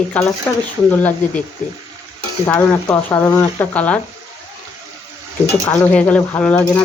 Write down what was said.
এই কালারটা বেশ সুন্দর লাগছে দেখতে, দারুণ একটা অসাধারণ একটা কালার। কিন্তু কালো হয়ে গেলে ভালো লাগে না।